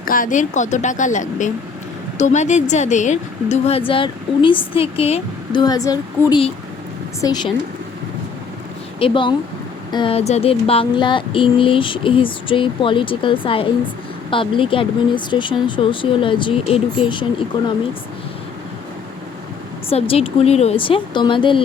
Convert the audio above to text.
কাদের কত টাকা লাগবে? তোমাদের যাদের 2019 থেকে 2020 সেশন এবং যাদের Bangla, English, history, political science, public administration, sociology, education, economics সাবজেক্টগুলি রয়েছে, তোমাদের।